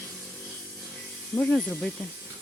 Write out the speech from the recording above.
Можна зробити.